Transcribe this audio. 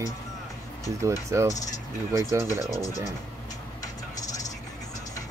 Just do itself. Just wake up and be like, oh damn.